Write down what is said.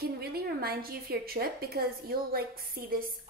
Can really remind you of your trip because you'll like see this